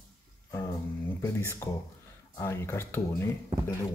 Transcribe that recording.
Impedisco ai cartoni delle